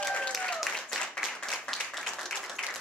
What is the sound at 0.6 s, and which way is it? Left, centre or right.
Applause, centre.